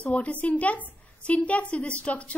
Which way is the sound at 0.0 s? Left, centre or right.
Left.